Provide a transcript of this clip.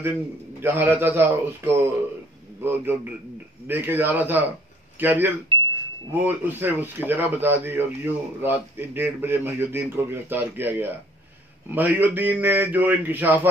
दिन जहाँ रहता था उसको वो जो लेके जा रहा था कैरियर, वो उससे उसकी जगह बता दी और यूं रात 1:30 बजे मोहिउद्दीन को गिरफ्तार किया गया। मोहिउद्दीन ने जो इंकशाफात।